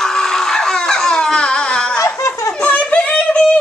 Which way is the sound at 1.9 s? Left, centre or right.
Left.